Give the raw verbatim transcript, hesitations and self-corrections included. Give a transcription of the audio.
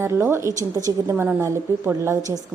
లో ఈ చింత చిగురిని మనం నలిపి పొడిలాగా చేసుకుని.